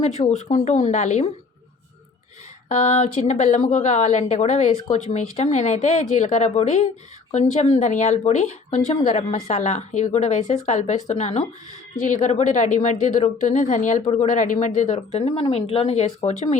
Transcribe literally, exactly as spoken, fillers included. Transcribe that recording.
మీరు చూసుకుంటూ ఉండాలి. చిన్న బెల్లం ముక్క కావాలంటే కూడా వేసుకోవచ్చు, మీ ఇష్టం. నేనైతే జీలకర్ర పొడి, కొంచెం ధనియాల పొడి, కొంచెం గరం మసాలా ఇవి కూడా వేసేసి కలిపేస్తున్నాను. జీలకర్ర పొడి రెడీమేడ్ది దొరుకుతుంది, ధనియాల పొడి కూడా రెడీమేడ్ది దొరుకుతుంది. మనం ఇంట్లోనే చేసుకోవచ్చు. మీ.